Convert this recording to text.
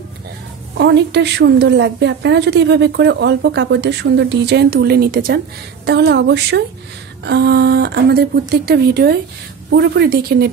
অনেকটা সুন্দর লাগবে। আপনারা যদি এভাবে করে অল্প কাপড় দিয়ে সুন্দর ডিজাইন তুলে নিতে চান তাহলে অবশ্যই আমাদের প্রত্যেকটা ভিডিওয় পুরোপুরি দেখে নেবেন।